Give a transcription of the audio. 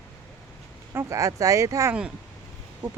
เฮาก็อาศัยทางผู้